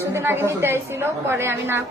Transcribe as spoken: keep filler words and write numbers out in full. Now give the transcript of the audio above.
কিছুদিন আগে নিতে আইছিল, পরে আমি না।